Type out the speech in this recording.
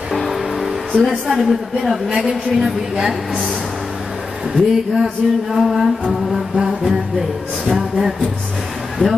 So let's start with a bit of Meghan Trainor for you guys. Because you know I'm all about that bass, about that bass. No.